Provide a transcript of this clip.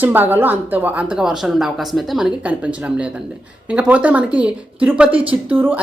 భాగాల్లో అంతగా వర్షాలు ఉండే అవకాశం అయితే మనకి కనిపించడం లేదండి. ఇంకపోతే మనకి తిరుపతి, చిత్తూరు,